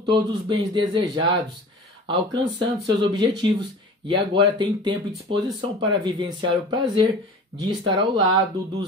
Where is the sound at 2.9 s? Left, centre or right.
Centre.